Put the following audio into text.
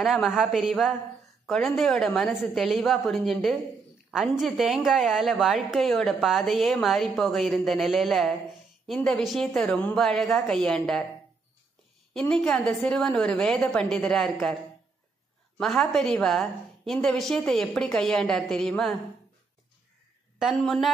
ஆனால் மகா பெரியவா குழந்தையோட மனசு தெளிவாக புரிஞ்சுண்டு 5 தேங்காயால் வாழ்க்கையோட பாதையே மாறி போக இருந்த நிலையில இந்த விஷயத்தை ரொம்ப அழகாக கையாண்டார். இன்னைக்கு அந்த சிறுவன் ஒரு வேத பண்டிதராக இருக்கார். மகா பெரியவா இந்த விஷயத்தை எப்படி கையாண்டார் தெரியுமா? தன் முன்னாடி